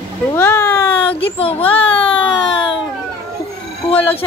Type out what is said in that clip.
Wow! Gipo, wow! Kuha lang siya.